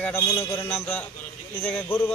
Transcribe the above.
জায়গাটা মনে করেন আমরা এই জায়গায় গরু।